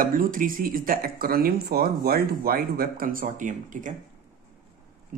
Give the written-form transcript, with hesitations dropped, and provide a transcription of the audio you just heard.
W3C is the acronym for World Wide Web Consortium, ठीक है।